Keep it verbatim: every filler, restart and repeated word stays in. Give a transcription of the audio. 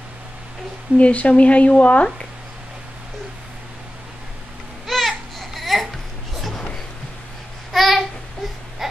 You gonna show me how you walk?